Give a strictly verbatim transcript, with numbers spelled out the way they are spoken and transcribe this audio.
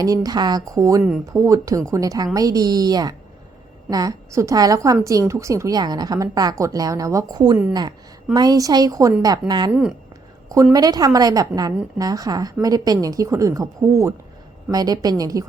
นินทาคุณพูดถึงคุณในทางไม่ดีอะนะสุดท้ายแล้วความจริงทุกสิ่งทุกอย่างอะนะคะ มันปรากฏแล้วนะว่าคุณน่ะไม่ใช่คนแบบนั้น คุณไม่ได้ทำอะไรแบบนั้นนะคะไม่ได้เป็นอย่างที่คนอื่นเขาพูด ไม่ได้เป็นอย่างที่